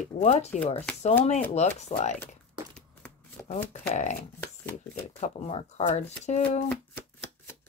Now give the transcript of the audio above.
What your soulmate looks like. Okay, let's see if we get a couple more cards too.